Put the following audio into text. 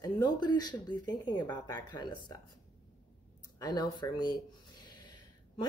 And nobody should be thinking about that kind of stuff. I know for me, my